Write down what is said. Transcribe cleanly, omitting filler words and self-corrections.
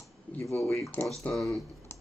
Giveaway constă în